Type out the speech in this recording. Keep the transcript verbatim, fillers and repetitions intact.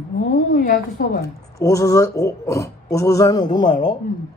おー、焼きそばや。おさざおお惣菜もうまいやろ。うん。